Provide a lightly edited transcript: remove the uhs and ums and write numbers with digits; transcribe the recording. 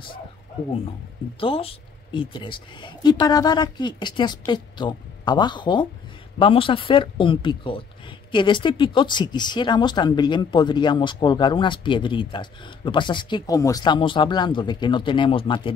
1, 2 y 3. Y para dar aquí este aspecto abajo, vamos a hacer un picot. Que de este picot, si quisiéramos, también podríamos colgar unas piedritas. Lo que pasa es que como estamos hablando de que no tenemos material